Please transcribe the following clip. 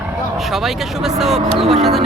সবাইকে শুভেচ্ছা ও ভালোবাসা জানিয়ে।